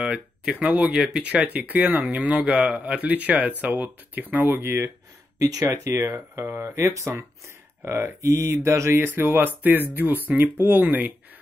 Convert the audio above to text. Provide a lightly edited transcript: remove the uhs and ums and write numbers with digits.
Технология печати Canon немного отличается от технологии печати Epson. И даже если у вас тест дюз не полный,